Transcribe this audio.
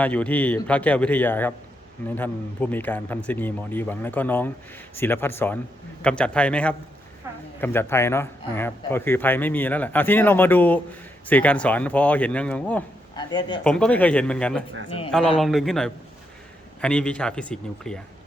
อยู่ที่พระแก้ววิทยาครับในท่านผู้มีการพันศินีหมอดีหวัง และก็น้องศิลพัฒน์สอนกำจัดภัยไหมครับ กำจัดภัยเนาะนะครับก็คือภัยไม่มีแล้วแหละเอาทีนี้เรามาดูสื่อการสอนพอเห็นยังงงโอ้ อ่ะเดี๋ยวเดี๋ยว ผมก็ไม่เคยเห็นเหมือนกันนะ นี่ เอาเราลองดึงขึ้นหน่อย อันนี้วิชาฟิสิกส์นิวเคลียร์